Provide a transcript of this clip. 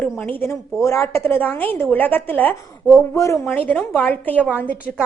மனிதனும் போராட்டத்துல தாங்க இந்த உலகத்துல ஒவ்வொரு மனிதனும் வாழ்க்கைய வாழ்ந்துட்டு இருக்காங்க.